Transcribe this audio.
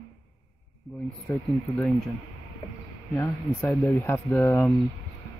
Going straight into the engine. Yeah, inside there you have the